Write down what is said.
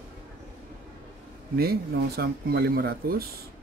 Ini 0,500.